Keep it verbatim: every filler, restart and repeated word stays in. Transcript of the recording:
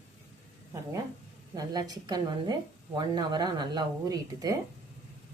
பாருங்க, நல்லா சிக்கன் வந்து ஒன் ஹவராக நல்லா ஊறிட்டுது.